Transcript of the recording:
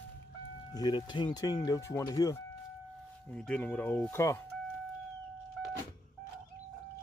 You hear that ting ting, that's what you want to hear when you're dealing with an old car.